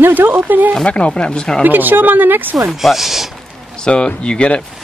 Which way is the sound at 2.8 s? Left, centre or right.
Centre.